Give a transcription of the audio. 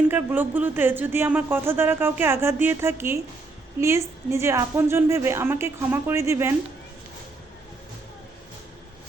ব্লগগুলোতে যদি আমার কথা দ্বারা কাউকে আঘাত দিয়ে থাকি, প্লিজ নিজের আপনজন ভেবে আমাকে ক্ষমা করে দিবেন।